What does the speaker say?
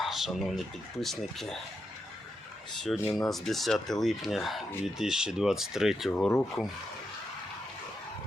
Шановні підписники. Сьогодні у нас 10 липня 2023 року.